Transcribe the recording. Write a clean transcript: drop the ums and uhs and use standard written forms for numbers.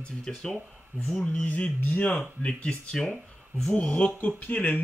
Vous lisez bien les questions, vous recopiez les